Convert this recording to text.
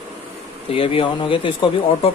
तो ये अभी ऑन हो गया, तो इसको अभी ऑटो।